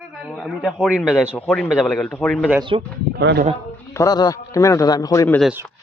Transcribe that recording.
আমি এতিয়া হৰিণ বেজাইছোঁ, হৰিণ বেজাব লাগিব। হৰিণ বেজাইছোঁ। ধৰা ধৰা ধৰা ধৰা, কেমেৰা ধৰা, আমি হৰিণ বেজাইছোঁ।